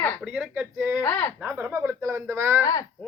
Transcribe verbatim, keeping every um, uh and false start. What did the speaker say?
அப்படி இருக்கச்சு நான் பிரம்மகுலத்துல வந்தவன்.